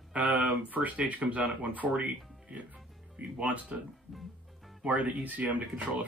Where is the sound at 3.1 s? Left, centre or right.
Right.